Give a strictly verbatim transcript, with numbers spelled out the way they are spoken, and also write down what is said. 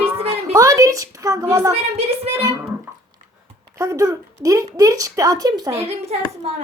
Birisi benim. Birisi, Aa, deri çıktı kanka valla. birisi benim. Birisi benim. Kanka dur. Deri, deri çıktı, atayım mı sana? Derinin bir tanesini bana.